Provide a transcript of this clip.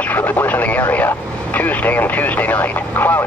For the listening area. Tuesday and Tuesday night, cloud.